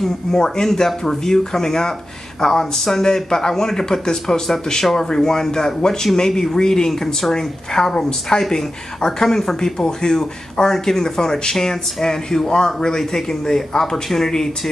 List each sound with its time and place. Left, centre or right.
0.3 s speech: centre
9.0 s speech: left